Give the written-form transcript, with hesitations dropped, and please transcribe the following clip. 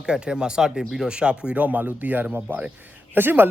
ထဲမှာစတင်ပြီးတော့ရှာဖွေတော့မှာလို့သိရတယ်မှာပါတယ်။လက်ရှိမှာ။